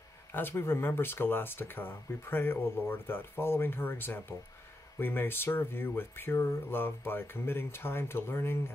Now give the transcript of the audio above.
As we remember Scholastica, we pray, O Lord, that following her example, we may serve you with pure love by committing time to learning.